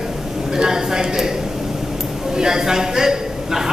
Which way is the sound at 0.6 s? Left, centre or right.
Centre.